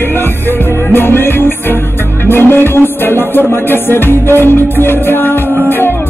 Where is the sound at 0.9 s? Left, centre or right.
Left.